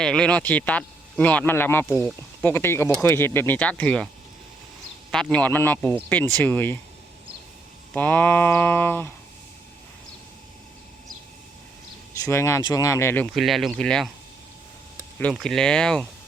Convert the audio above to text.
กเลยเนาะที่ตัดยอดมันแล้วมาปลูก ปกติก็บ่เคยเฮ็ดแบบนี้จักเทื่อ ตัดยอดมันมาปลูกเป็นเฉย ป๊า สวยงาม สวยงามแล้ว เริ่มขึ้นแล้ว เริ่มขึ้นแล้ว เริ่มขึ้นแล้ว